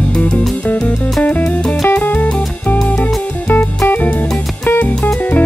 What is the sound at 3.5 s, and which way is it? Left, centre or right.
Music, left.